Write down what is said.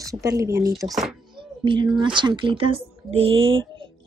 Súper livianitos. Miren unas chanclitas de